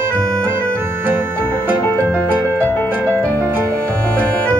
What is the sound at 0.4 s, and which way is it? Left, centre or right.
Organ, centre.